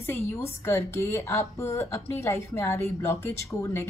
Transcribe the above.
इसे यूज करके आप अपनी लाइफ में आ रही ब्लॉकेज को,